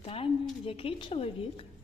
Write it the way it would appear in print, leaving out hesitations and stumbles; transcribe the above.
Питання, який чоловік?